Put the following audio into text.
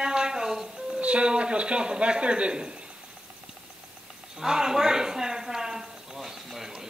Like a. It sounded like it was coming from back there, didn't it? I don't know where it was coming from. Somebody.